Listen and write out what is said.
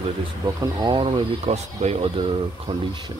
That is broken or maybe caused by other condition.